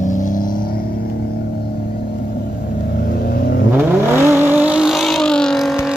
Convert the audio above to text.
(no speech)